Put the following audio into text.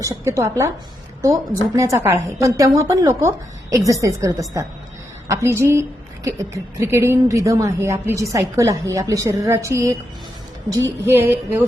शक्यतो आपला तो झोपण्याचा काळ आहे, पण तेव्हा पण लोक एक्झरसाईज करत असतात. आपली जी सर्केडियन रिदम आहे, आपली जी सायकल आहे, आपल्या शरीराची एक जी हे व्यवस्थित.